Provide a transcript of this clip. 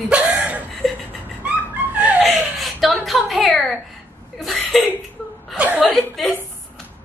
Don't compare. Like, what is this?